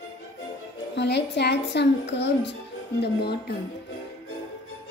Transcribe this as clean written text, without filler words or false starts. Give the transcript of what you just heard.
Now let's add some curves in the bottom.